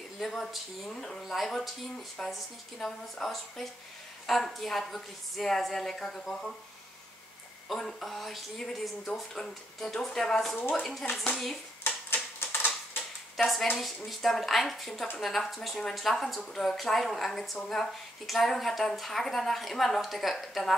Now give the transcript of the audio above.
Libertine oder Libertine, ich weiß es nicht genau, wie man es ausspricht. Die hat wirklich sehr, sehr lecker gerochen. Und oh, ich liebe diesen Duft. Und der Duft, der war so intensiv, dass wenn ich mich damit eingecremt habe und danach zum Beispiel meinen Schlafanzug oder Kleidung angezogen habe, die Kleidung hat dann Tage danach immer noch danach